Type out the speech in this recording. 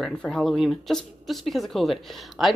For Halloween, just because of COVID.